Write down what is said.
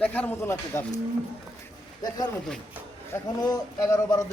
দেখার মতন একটা গাভী, দেখার মতন। এখনো 11-12।